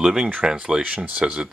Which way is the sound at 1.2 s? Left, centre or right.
Centre.